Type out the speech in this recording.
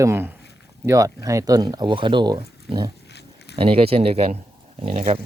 ม ยอดให้ต้นอะโวคาโดนะ อันนี้ก็เช่นเดียวกัน อันนี้นะครับ